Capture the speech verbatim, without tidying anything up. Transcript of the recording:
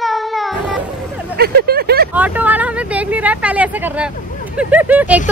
Auto वाला हमें देख नहीं रहा है, पहले ऐसे कर रहा है। एक तो।